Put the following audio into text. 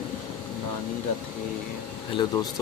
नानी रथे। हेलो दोस्तों।